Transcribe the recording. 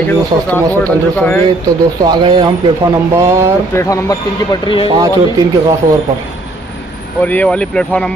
स्वस्थ मस्त तंदुरुस्त होंगे। तो दोस्तों आ गए हम प्लेटफॉर्म नंबर 3 की पटरी है, 5 और 3 के क्रॉस ओवर पर, और ये वाली प्लेटफॉर्म।